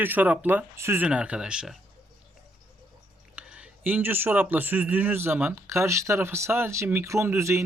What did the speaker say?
Çorapla süzün arkadaşlar. İnce çorapla süzdüğünüz zaman karşı tarafa sadece mikron düzeyinde.